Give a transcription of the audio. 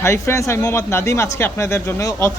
Hi friends, আমি মোহাম্মদ নাদিম। আজকে আপনাদের জন্য।